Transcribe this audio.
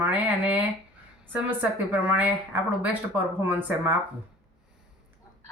અને સમજ શક્તિ પ્રમાણે આપણું બેસ્ટ પરફોર્મન્સ એમાં આપવું.